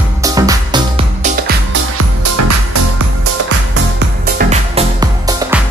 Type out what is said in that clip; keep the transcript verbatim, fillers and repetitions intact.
(no speech)